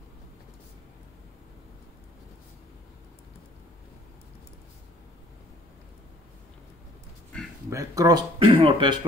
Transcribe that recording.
Back cross और test.